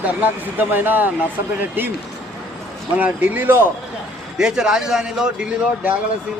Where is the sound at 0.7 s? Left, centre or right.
Right.